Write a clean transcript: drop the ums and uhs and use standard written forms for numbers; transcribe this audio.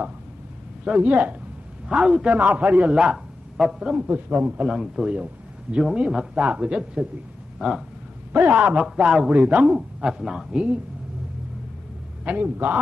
So here, how you can offer your love? Patram pushpam phalam toyam jumi bhakta prajachati. Taya bhakta vritam asnami. And if God